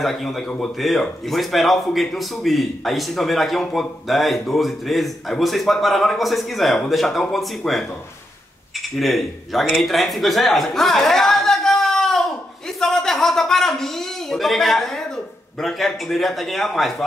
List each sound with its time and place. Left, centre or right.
0.0 s a man's voice: centre
8.9 s a man's voice: centre
12.8 s a sound: centre
15.6 s a man's voice: centre